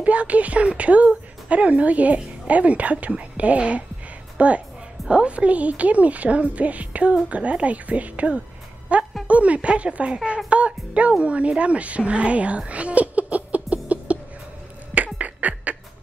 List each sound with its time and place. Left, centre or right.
0.0 s a woman's voice: right
8.9 s music: right
9.3 s a woman's voice: right
15.1 s beatboxing: right